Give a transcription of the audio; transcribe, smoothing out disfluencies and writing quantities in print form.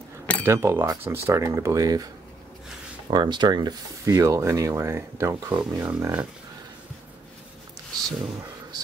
Dimple locks, I'm starting to believe. Or I'm starting to feel anyway. Don't quote me on that. So.